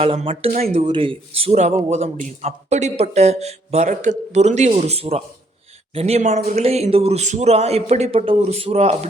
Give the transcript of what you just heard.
மட்டும்தான் இந்த ஒரு சூறாவை ஓத முடியும். அப்படிப்பட்ட பரக்கத் பொருந்திய ஒரு சூறா. கண்ணியமானவர்களே, இந்த ஒரு சூறா எப்படிப்பட்ட ஒரு சூறா?